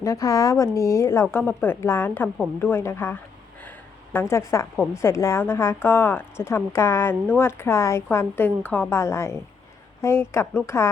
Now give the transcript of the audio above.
นะคะ วันนี้เราก็มาเปิดร้านทำผมด้วยนะคะ หลังจากสระผมเสร็จแล้วนะคะ ก็จะทำการนวดคลายความตึงคอบ่าไหล่ ให้กับลูกค้า